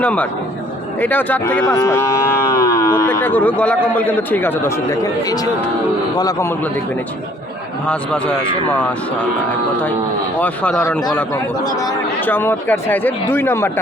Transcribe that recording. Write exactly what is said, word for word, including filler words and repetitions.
Number, এটাও চার থেকে পাঁচ মাস। প্রত্যেকটা গরু গলা কম্বল কিন্তু ঠিক আছে দর্শক দেখেন, এই যে গলা কম্বলগুলো দেখবেন, এই যে ভাঁজ ভাঁজ হয়ে আছে, মাশাআল্লাহ, এক কথায় অসাধারণ গলা কম্বল, চমৎকার সাইজের দুই নাম্বারটা।